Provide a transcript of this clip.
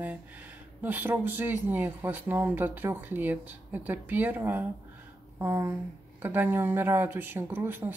Но срок жизни их в основном до 3 лет. Это первое. Когда они умирают, очень грустно.